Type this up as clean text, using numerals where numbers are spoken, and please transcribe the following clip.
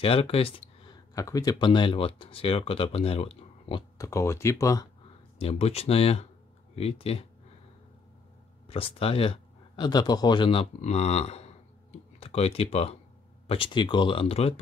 Яркость. Как видите, панель, вот, сверху панель вот такого типа, необычная, видите, простая. Это похоже на такой типа почти голый Android.